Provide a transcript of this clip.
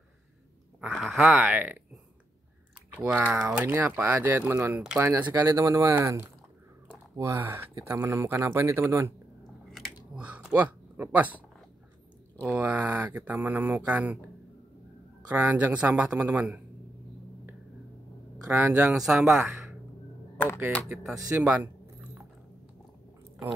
Ahai. Wow, ini apa aja ya teman-teman? Banyak sekali teman-teman. Wah, kita menemukan apa ini teman-teman? Wah, lepas. Wah, kita menemukan keranjang sampah teman-teman. Keranjang sampah. Oke, kita simpan.